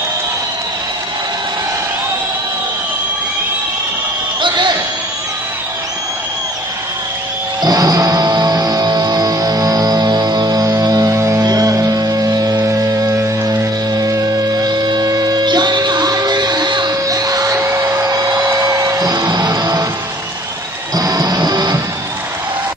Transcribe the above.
Okay. Yeah. Johnny the Highway to Hell.